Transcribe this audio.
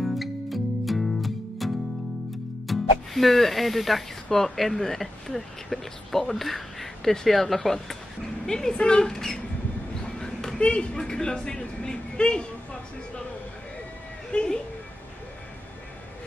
Nu är det dags för ännu ett kvällsbad. Det är så jävla skönt. Hej Missarna! Hej! Man kollar sig ut blick. Hej! Vad fan sysslar de med? Hej!